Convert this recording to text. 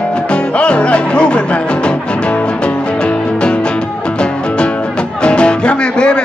All right, move it, man. Come here, baby.